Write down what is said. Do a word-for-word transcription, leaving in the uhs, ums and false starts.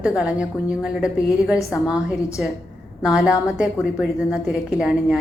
കളഞ്ഞ കുഞ്ഞുങ്ങളുടെ പേരുകൾ സമാഹരിച്ച് നാലാമത്തെ കുറിപ്പെഴുതുന്ന തിരക്കിലാണ് ഞാൻ.